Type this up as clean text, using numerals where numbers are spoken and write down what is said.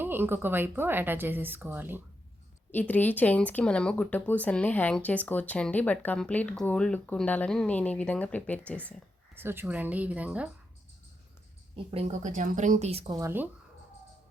ఇంకొక వైపు అటాచ్ చేసేసుకోవాలి. ఈ 3 చైన్స్కి మనము గుట్టపూసల్ని హ్యాంగ్ చేసుకోవచ్చండి. But complete gold look ఉండాలని నేను ఈ విధంగా ప్రిపేర్ చేశాను. సో చూడండి ఈ విధంగా. ఇప్పుడు ఇంకొక జంప్ రింగ్ తీసుకోవాలి.